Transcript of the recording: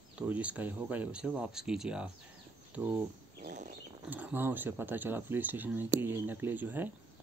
तो जिसका ये होगा ये उसे वापस कीजिए आप। तो वहाँ उसे पता चला पुलिस स्टेशन में कि ये नकली जो है।